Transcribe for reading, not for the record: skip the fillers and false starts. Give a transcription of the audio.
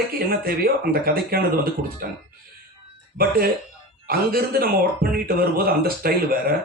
என்ன தேவையோ அந்த கதைக்கானது வந்து கொடுத்துட்டாங்க. பட்டு அங்கேருந்து நம்ம ஒர்க் பண்ணிட்டு வரும்போது அந்த ஸ்டைல் வேறு.